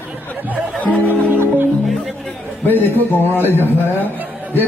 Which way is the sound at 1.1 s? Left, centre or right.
Right.